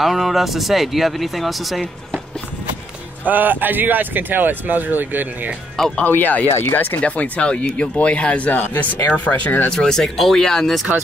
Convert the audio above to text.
I don't know what else to say. Do you have anything else to say? As you guys can tell, it smells really good in here. Oh yeah, you guys can definitely tell. Your boy has this air freshener that's really sick. Oh yeah, and this